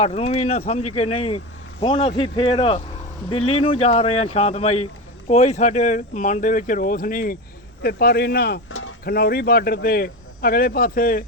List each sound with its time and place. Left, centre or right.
0.0 s speech: left